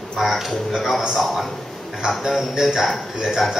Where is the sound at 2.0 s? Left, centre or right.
Right.